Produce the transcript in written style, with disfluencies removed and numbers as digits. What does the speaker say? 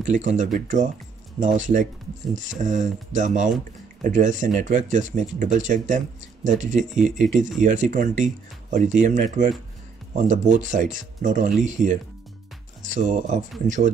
Click on the withdraw. Now select the amount, address and network. Just make double check them that it is ERC20 or Ethereum network on the both sides, not only here. So ensure.